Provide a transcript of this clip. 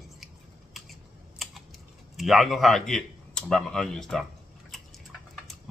Y'all know how I get about my onion stuff.